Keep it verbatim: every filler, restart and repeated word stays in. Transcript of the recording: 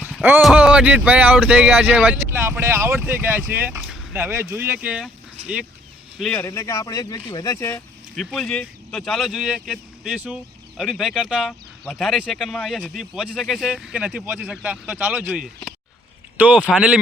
ઓહો, અજીતભાઈ આઉટ થઈ ગયા છે વચ્ચે. એટલે આપણે આઉટ થઈ ગયા છીએ અને હવે જોઈએ કે એક પ્લેયર, એટલે કે આપણે એક વ્યક્તિ વધે છે, વિપુલજી. તો ચાલો જોઈએ કે તે શું અરવિંદભાઈ કરતા વધારે સેકન્ડમાં અહીંયા સુધી પહોંચી શકે છે કે નથી પહોંચી શકતા. તો ચાલો જોઈએ. તો ફાઇનલી.